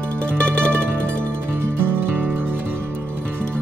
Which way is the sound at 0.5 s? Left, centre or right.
Left.